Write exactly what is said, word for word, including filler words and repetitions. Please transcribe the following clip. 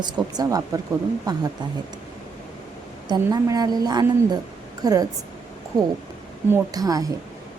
स्कोपचा वापर करून पाहत आहेत. त्यांना मिळालेला आनंद खरंच खूप मोठा आहे.